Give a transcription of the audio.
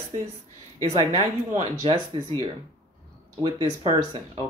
It's like now you want justice here with this person.